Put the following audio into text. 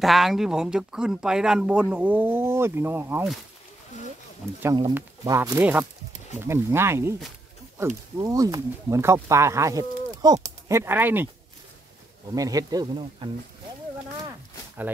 ทางที่ผมจะขึ้นไปด้านบน โอ้ย พี่น้อง เอา มันช่างลำบากเด้ครับ บ่แม่นง่ายเด้ เออ อุ้ย เหมือนเข้าป่าหาเห็ด โอ้ เห็ดอะไรนี่ บ่แม่นเห็ดเด้อพี่น้อง อัน อะไร